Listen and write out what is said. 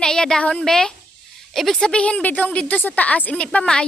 Na iya dahon be. Ibig sabihin bidong dito sa taas hindi pa maayo.